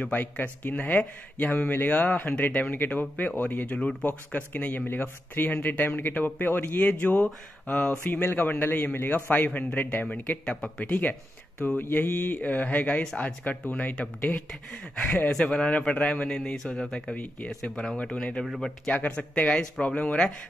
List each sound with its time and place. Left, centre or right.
0.1 s speech: left
7.6 s a sound: left
8.0 s a man's voice: left; by 10.9 s centre
10.9 s speech: left
12.4 s a man's voice: left; by 17.1 s centre
17.1 s speech: left
18.0 s a man's voice: centre
18.4 s speech: centre
18.9 s a man's voice: left